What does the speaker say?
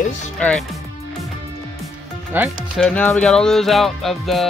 All right. All right, so now we got all those out of the